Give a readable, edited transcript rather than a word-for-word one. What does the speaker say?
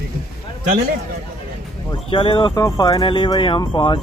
चले ले। और चलिए दोस्तों फाइनली भाई हम पहुंच।